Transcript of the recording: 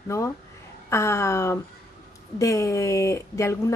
¿no? De alguna